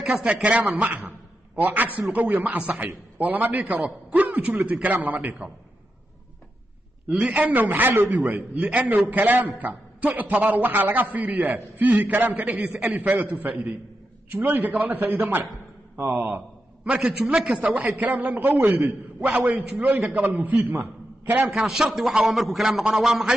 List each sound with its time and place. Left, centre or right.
0.0 s a man's voice: centre
0.3 s a man's voice: centre
0.8 s a sound: right
2.1 s a man's voice: right
7.1 s a man's voice: centre
16.8 s a man's voice: centre
17.9 s a man's voice: right
21.5 s a man's voice: centre